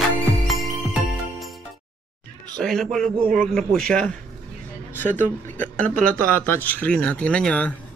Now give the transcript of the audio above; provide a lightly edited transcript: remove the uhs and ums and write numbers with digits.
So ayun na po, nag-work na po siya. So ito, ano pala to, touch screen ha. Tingnan nyo ha.